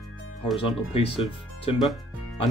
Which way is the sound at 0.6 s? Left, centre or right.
Centre.